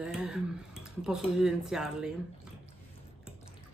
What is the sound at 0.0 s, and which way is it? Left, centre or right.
Speech, centre.